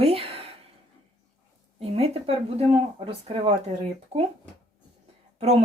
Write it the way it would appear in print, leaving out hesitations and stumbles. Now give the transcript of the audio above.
І ми тепер будемо розкривати рибку.